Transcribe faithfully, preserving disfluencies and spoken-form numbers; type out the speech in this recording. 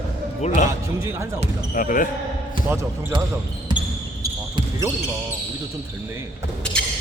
몰라. 아, 경준이가 한 살 어리다. 아, 그래? 맞아, 경주 한 살. 아, 저 되게 어리구나. 우리도 좀 젊네.